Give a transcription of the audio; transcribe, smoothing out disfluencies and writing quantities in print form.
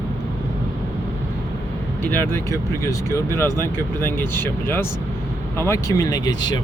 İleride köprü gözüküyor. Birazdan köprüden geçiş yapacağız. Ama kiminle geçiş yapacağız?